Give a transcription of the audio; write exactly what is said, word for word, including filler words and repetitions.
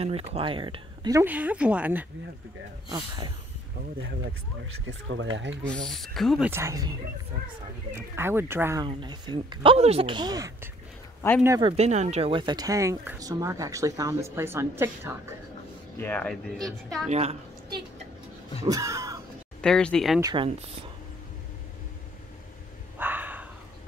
Required. I don't have one. We have to go. Okay. Oh, they have like scuba diving. Scuba diving. It's so exciting. I would drown, I think. Oh, there's a cat. I've never been under with a tank. So Mark actually found this place on TikTok. Yeah, I did. TikTok. Yeah. TikTok. There's the entrance. Wow.